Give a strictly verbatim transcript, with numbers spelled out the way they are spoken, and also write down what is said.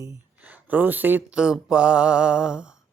ருசித்துப்பா.